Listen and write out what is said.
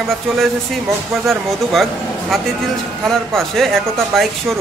আমরা চলে এসেছি মগবাজার মধুবাগ হাতিরঝিল থানার পাশে একতা বাইক শোরুম।